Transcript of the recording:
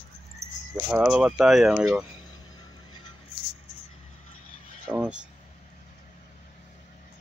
Les ha dado batalla, amigos. Estamos.